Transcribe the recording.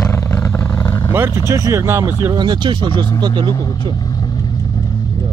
Marčiu, čia žiūrėk, namas yra, ne čia išvažiuosim, to keliuku, va čia.